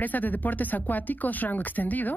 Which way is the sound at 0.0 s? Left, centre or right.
Left.